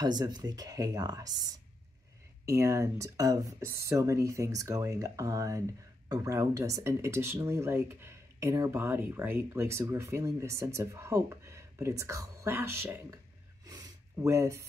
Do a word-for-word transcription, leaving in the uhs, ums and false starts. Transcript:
Because of the chaos and of so many things going on around us. And additionally, like in our body, right? Like, so we're feeling this sense of hope, but it's clashing with